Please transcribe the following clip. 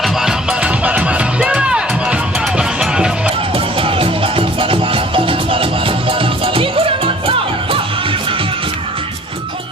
Tyle! I górę mocno!